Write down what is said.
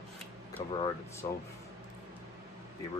Cover art itself, the